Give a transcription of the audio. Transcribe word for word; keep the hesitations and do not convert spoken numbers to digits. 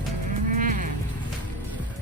อ่า